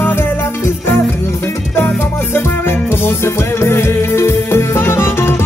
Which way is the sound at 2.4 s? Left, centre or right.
Left.